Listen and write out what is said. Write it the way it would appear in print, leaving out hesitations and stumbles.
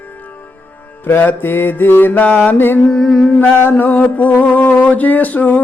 ಪ್ರತಿದಿನ ನಿನ್ನನು ಪೂಜಿಸು.